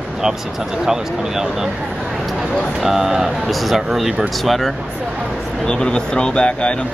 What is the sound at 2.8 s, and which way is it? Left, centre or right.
Speech, centre.